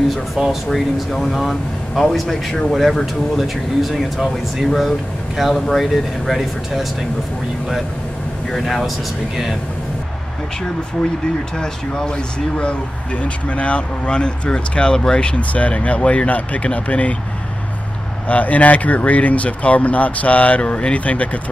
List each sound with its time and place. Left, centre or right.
0.1 s speech: centre
8.5 s speech: centre
11.5 s speech: centre
18.2 s speech: left